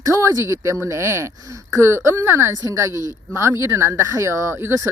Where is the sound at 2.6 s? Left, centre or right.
Right.